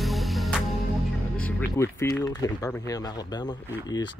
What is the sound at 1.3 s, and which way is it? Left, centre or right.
Speech, centre.